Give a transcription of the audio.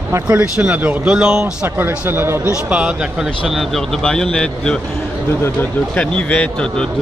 Un collectionnador de lances, un collectionnador d'espades, un collectionnador de baïonnettes, de canivettes,